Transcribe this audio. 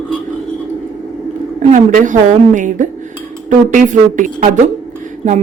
നമ്മുടെ home made tutti Frooti, അതും.